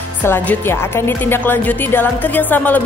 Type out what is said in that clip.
Selanjutnya akan ditindaklanjuti dalam kerjasama lebih